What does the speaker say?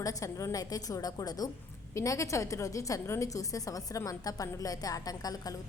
కూడా చంద్రుడిని అయితే చూడకూడదు. వినాయక చవితి రోజు చంద్రుడిని చూస్తే సంవత్సరం అంతా పనులు అయితే ఆటంకాలు కలుగుతాయి.